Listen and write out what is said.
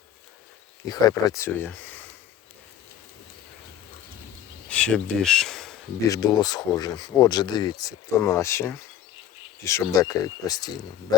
І хай працює. Ще більш було схоже. Отже, дивіться, то наші, ті, що бекають постійно.